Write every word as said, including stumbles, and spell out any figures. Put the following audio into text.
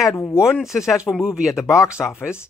Had one successful movie at the box office.